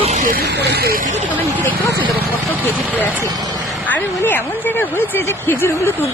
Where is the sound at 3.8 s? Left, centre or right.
Left.